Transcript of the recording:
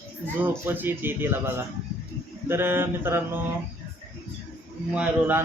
झोपच येते तिला बघा. तर मित्रांनो, मायरोला.